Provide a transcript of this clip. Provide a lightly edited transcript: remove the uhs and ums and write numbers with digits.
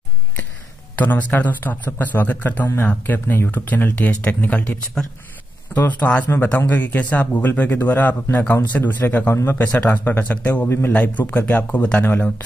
तो नमस्कार दोस्तों, आप सबका स्वागत करता हूं मैं आपके अपने YouTube channel TS technical tips पर। तो दोस्तों आज मैं बताऊंगा कि कैसे आप गूगल पे के द्वारा आप अपने अकाउंट से दूसरे के अकाउंट में पैसा ट्रांसफर कर सकते हैं, वो भी मैं लाइव प्रूफ करके आपको बताने वाला हूं।